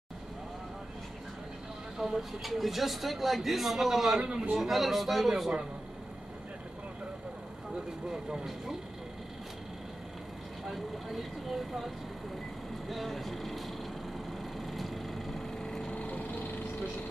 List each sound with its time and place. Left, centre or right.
2.0 s speech: centre
4.2 s a man's voice: right
4.6 s speech: centre
8.1 s speech: centre
10.6 s speech: centre
14.6 s vehicle: centre
15.9 s a sound: left